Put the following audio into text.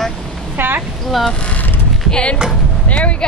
Tack. Luff. And there we go.